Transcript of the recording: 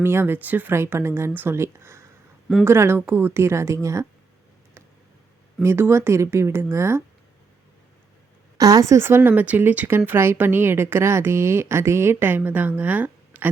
கம்மியாக வச்சு ஃப்ரை பண்ணுங்கன்னு சொல்லி. முங்குற அளவுக்கு ஊற்றிடாதீங்க, மெதுவாக திருப்பி விடுங்க. ஆஸ் யூஸ்வல் நம்ம chilli chicken fry பண்ணி எடுக்கிற அதே டைமு தாங்க.